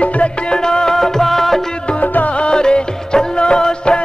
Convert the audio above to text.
सजना बाज गुजारे चलो।